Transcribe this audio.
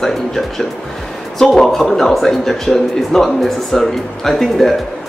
Injection. So while carbon dioxide injection is not necessary, I think that